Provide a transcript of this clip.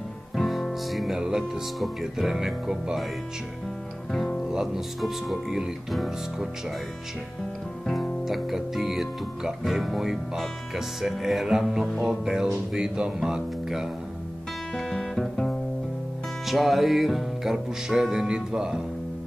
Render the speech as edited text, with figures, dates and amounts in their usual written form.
Зиме, лете, Скопје дреме ко бајче, ладно скопско или турско чајче. Така ти е тука, е мој батка, се е рамно од белви до матка. Чаир, Карпош 1 и 2.